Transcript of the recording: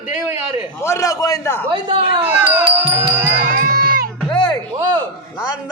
தெய்வம் யாரு? போடுறா கோவிந்தா. கோவிந்தா. ஏய், ஓ. நான்.